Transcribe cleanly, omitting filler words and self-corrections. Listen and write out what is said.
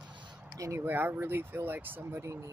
Anyway, I really feel like somebody needs.